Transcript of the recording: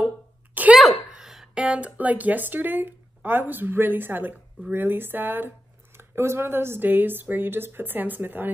Cute! And like yesterday, I was really sad, like really sad. It was one of those days where you just put Sam Smith on.